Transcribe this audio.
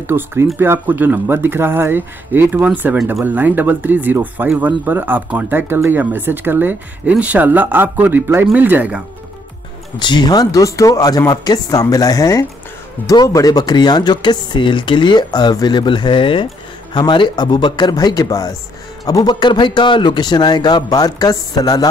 तो स्क्रीन पे आपको जो नंबर दिख रहा है 8179933051 पर आप कांटेक्ट कर ले या मैसेज कर ले, इंशाल्लाह आपको रिप्लाई मिल जाएगा। जी हाँ दोस्तों, आज हम आपके सामने लाए हैं दो बड़े बकरियां जो कि सेल के लिए अवेलेबल है हमारे अबू बकर भाई के पास। अबू बकर भाई का लोकेशन आएगा बारकस सलाला।